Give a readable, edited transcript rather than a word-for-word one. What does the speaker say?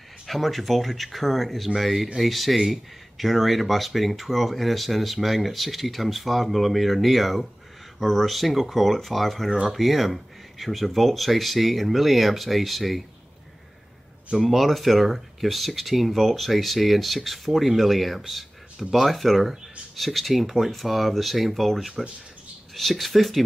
How much voltage current is made, AC, generated by spinning 12 NSNS magnet 60 times 5 millimeter Neo over a single coil at 500 RPM in terms of volts AC and milliamps AC. The monofilar gives 16 volts AC and 640 milliamps. The bifilar, 16.5, the same voltage, but 650